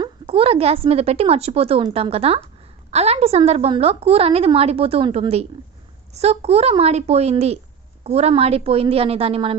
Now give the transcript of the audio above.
కూర గ్యాస్ మీద పెట్టి మర్చిపోతూ ఉంటాం కదా, అలాంటి సందర్భంలో కూర అనేది మాడిపోతూ ఉంటుంది. సో కూర మాడిపోయింది అనే దాన్ని మనం